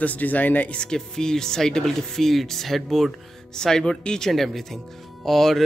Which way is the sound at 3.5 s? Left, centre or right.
Centre.